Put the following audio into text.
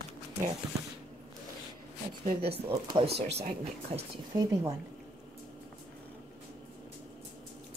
Here. Let's move this a little closer so I can get close to you. Feed me one.